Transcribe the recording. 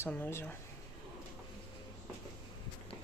Санузел.